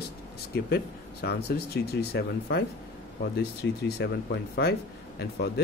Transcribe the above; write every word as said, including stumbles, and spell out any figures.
Skip it. So answer is three three seven five, for this three three seven point five, and for this.